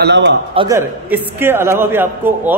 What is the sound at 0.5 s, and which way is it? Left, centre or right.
Speech, right.